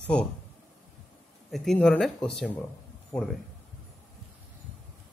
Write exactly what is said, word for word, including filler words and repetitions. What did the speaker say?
Four, এই তিন ধরনের কোশ্চেন পড়বে।